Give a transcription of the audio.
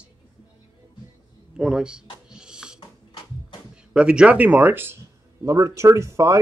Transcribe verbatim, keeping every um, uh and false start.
Oh, nice. We have a Draft Day Marks, number thirty-five.